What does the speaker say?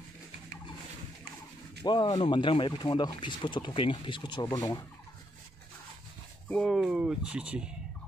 Uano manderang maiba tonga da, fishboat chotokenga, fishboat cholbon donga. Wow, chi, chi.